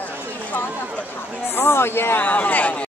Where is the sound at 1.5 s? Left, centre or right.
Left.